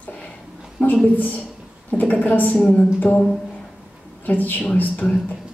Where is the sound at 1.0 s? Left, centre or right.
Left.